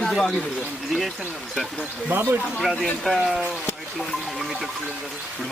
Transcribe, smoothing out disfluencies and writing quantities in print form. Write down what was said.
Irrigation బాబు, ఇప్పుడు అది ఎంత హైట్లో ఉంది? ఎన్ని మీటర్స్ ఉంది అది?